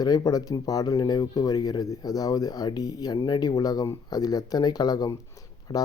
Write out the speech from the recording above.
திரைப்படத்தின் பாடல் நினைவுக்கு வருகிறது. அதாவது அடி என்னடி உலகம் அதில் எத்தனை கலகம்.